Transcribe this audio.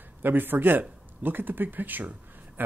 that we forget, look at the big picture.